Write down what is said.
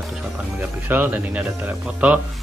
108 megapiksel, dan ini ada telefoto.